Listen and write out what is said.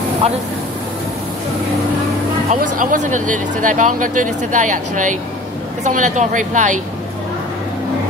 I wasn't going to do this today, but I'm going to do this today actually, because I'm going to do a replay.